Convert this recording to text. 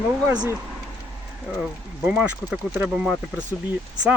На увазі, бумажку таку треба мати при собі. Сам.